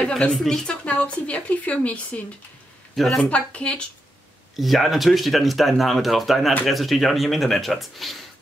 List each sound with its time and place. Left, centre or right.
0.4 s a woman's voice: centre
0.7 s speech: left
3.0 s speech: centre
3.3 s speech: left
4.6 s speech: centre